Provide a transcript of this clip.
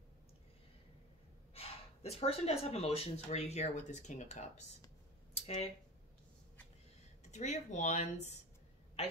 This person does have emotions for you here with this King of Cups. Okay. The Three of Wands, I